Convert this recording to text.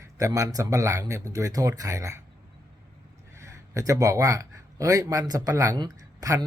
แต่มันสำปะหลังเนี่ยมึงจะไปโทษใครล่ะ แล้วจะบอกว่า เอ้ย มันสำปะหลังพัน